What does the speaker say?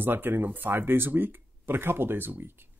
Not getting them 5 days a week, but a couple days a week.